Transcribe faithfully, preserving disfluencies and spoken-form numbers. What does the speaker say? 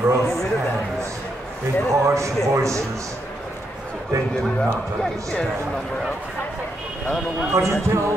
Rough hands, in harsh voices they do not understand. How to tell.